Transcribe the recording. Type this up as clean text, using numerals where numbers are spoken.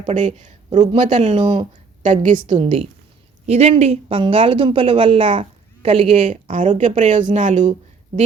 పడే రుగ్మతలను తగ్గిస్తుంది. ఇదండి బంగాళదుంపల వల్ల కలిగే ఆరోగ్య ప్రయోజనాలు.